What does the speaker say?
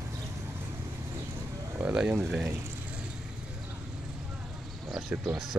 Olha aí onde vem. A situação.